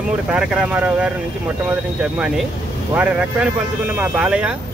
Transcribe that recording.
నందమూరి తారక రామారావు గారి నుంచి మొట్టమొదటి నుంచి అభిమాని. వారి రక్తాన్ని పంచుకున్న మా బాలయ్య.